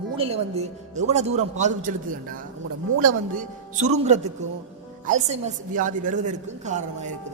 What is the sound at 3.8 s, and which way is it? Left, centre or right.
A woman's voice, right.